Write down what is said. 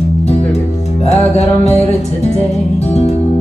힘들게. I gotta make it today.